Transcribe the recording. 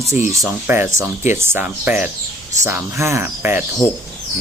4 28 27 38 35 86